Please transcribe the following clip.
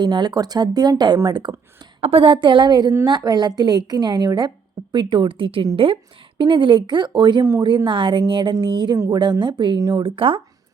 കഴിഞ്ഞാൽ കുറച്ചധികം ടൈം എടുക്കും. അപ്പോൾ ഇതാ തിള വരുന്ന വെള്ളത്തിലേക്ക് ഞാനിവിടെ ഉപ്പിട്ട് കൊടുത്തിട്ടുണ്ട്. പിന്നെ ഇതിലേക്ക് ഒരു മുറി നാരങ്ങയുടെ നീരും കൂടെ ഒന്ന് പിഴിഞ്ഞു കൊടുക്കുക.